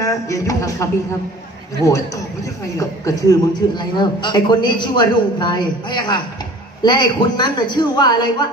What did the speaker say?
อย่ายุ่ง ครับพี่ครับโอ้โห จะตอบว่ายังไงล่ะ ก็ชื่อมึงชื่ออะไรแล้ว ไอคนนี้ชื่อว่ารุ่งไพร ไอ้อะค่ะ และไอคนนั้นน่ะชื่อว่าอะไรวะ